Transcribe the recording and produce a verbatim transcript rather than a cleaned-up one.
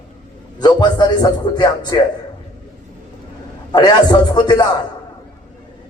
जोपासणारी संस्कृती आमची आहे आणि या संस्कृतीला.